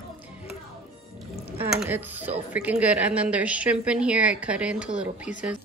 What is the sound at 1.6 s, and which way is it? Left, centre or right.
Dishes, centre.